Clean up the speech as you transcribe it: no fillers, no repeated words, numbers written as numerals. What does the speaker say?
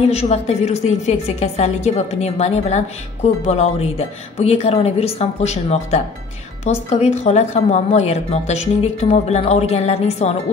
Yili shu vaqtda virusli infeksiya kasalligi va pnevmoniya bilan ko'p bola og'riydi. Bunga koronavirus ham qo'shilmoqda. Post-covid holat ham muammo yaratmoqda. Shuningdek, tumov bilan og'riganlarning soni.